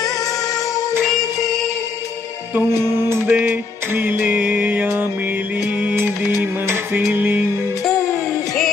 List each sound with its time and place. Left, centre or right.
2.9 s music: right
3.3 s music: centre
7.1 s music: right